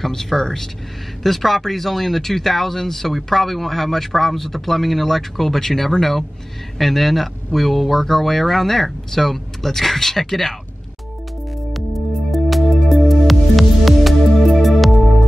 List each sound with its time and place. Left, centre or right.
0.0 s speech: centre
12.3 s music: centre